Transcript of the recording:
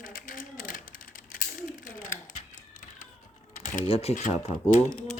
자, 이렇게 결합하고.